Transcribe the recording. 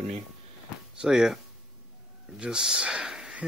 Me. So yeah, just.